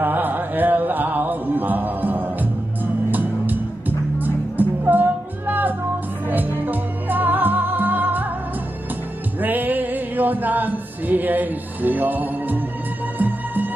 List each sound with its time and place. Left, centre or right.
0.0 s music: right
9.4 s a capella: right